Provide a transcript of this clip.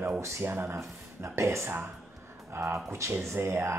Yanayohusiana na pesa, kuchezea.